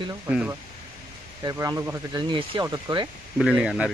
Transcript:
হয়তো। এরপর আমরা হসপিটাল নিয়ে এসেছি অটো করে। বিলোনিয়া নারী।